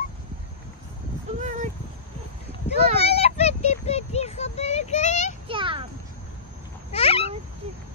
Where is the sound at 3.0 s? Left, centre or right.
Centre.